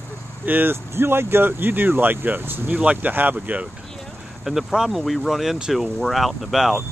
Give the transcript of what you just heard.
Is, do you like goat? You do like goats, and you like to have a goat. Yeah. And the problem we run into when we're out and about